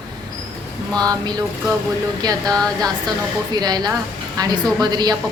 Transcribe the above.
मग आम्ही लोक बोललो की आता जास्त नको फिरायला आणि सोबत रिया.